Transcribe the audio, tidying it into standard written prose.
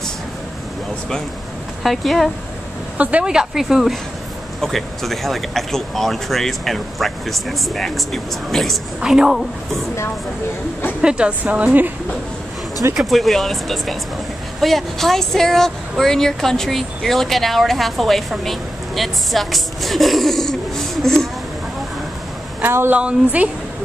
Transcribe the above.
Well spent. Heck yeah. Plus then we got free food. Okay, so they had like actual entrees and breakfast and snacks. It was amazing. I know. It smells in here. It does smell in here. To be completely honest, it does kind of smell in here. But yeah, hi Sarah. We're in your country. You're like an hour and a half away from me. It sucks. Alonzi.